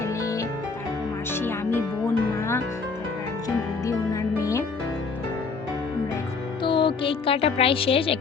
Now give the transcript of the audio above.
ছেলে, তারপর মাসি, আমি, বোন, মা, তারপর একজন বৌদি, ওনার মেয়ে। আমরা এখন তো কেক কাটা প্রায় শেষ।